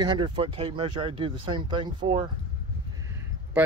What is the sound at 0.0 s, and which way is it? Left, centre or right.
Speech, centre.